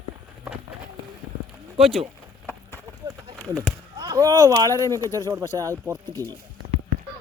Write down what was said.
കൊച്ചു. ഓ, വളരെ മികച്ചൊരു ഷോട്ട്, പക്ഷേ അത് പുറത്തേക്ക്.